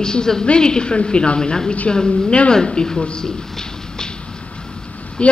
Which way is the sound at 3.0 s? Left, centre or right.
Centre.